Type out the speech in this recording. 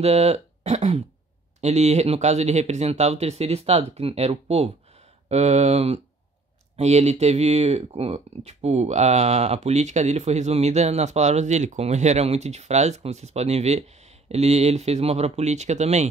Ele, no caso, ele representava o terceiro estado, que era o povo. E ele teve, tipo, a política dele foi resumida nas palavras dele. Como ele era muito de frases, como vocês podem ver, ele fez uma pra política também.